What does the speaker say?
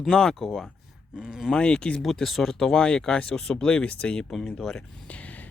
Однакова. Має якась бути сортова якась особливість цієї помідори.